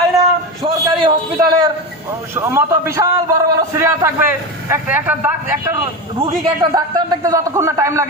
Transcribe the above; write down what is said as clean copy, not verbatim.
তাই না? সরকারি হসপিটালের মতো বিশাল বড় বড় সিরিয়াল থাকবে, একটা রুগীকে একটা ডাক্তার দেখতে যতক্ষণ না টাইম লাগে।